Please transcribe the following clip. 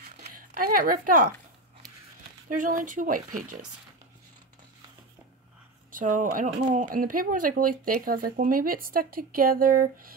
I got ripped off. There's only two white pages. So I don't know. And the paper was like really thick. I was like, well, maybe it's stuck together.